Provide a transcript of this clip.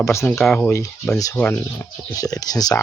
Tabas ng kahoy, bansuhan, isang sako.